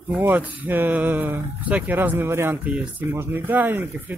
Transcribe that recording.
Вот, всякие разные варианты есть. И можно и дайвинг, и